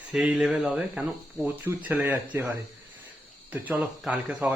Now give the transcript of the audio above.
সেই লেভেল হবে, কেন প্রচুর ছেলে যাচ্ছে এবারে। তো চলো কালকে সকাল।